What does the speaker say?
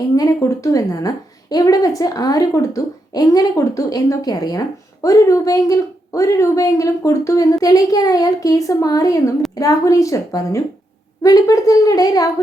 എങ്ങനെ കൊടുത്തുവെന്നാണ്. എവിടെ വെച്ച് ആര് കൊടുത്തു, എങ്ങനെ കൊടുത്തു എന്നൊക്കെ അറിയണം. ഒരു രൂപയെങ്കിലും കൊടുത്തുവെന്ന് തെളിയിക്കാനായാൽ കേസ് മാറിയെന്നും രാഹുൽ ഈശ്വർ പറഞ്ഞു. വെളിപ്പെടുത്തലിനിടെ രാഹുൽ.